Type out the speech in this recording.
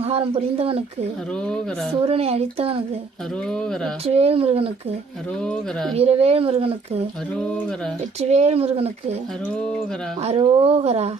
சம்ஹாரம் புரிந்தவனுக்கு அரோகரா. சூரனை அழித்தவனுக்கு அரோகரா. வெற்றிவேல் முருகனுக்கு அரோகரா. வீரவேல் முருகனுக்கு அரோகரா. வெற்றிவேல் முருகனுக்கு அரோகரா. அரோகரா.